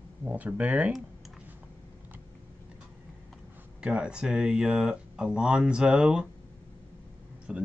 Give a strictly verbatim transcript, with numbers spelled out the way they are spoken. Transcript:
Walter Berry. Got a uh, Alonso for the